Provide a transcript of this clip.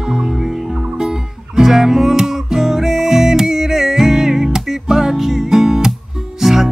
যেমন করে নিরে একটি পাখি।